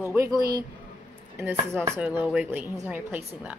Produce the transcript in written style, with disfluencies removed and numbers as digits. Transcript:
Little wiggly, and this is also a little wiggly. He's going to be replacing that.